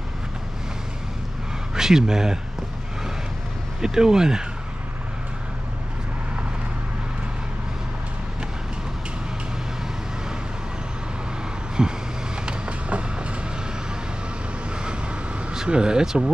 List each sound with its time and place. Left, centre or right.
1.8 s speech: centre
3.8 s speech: centre
11.8 s vehicle: centre
12.4 s train: right
15.5 s speech: centre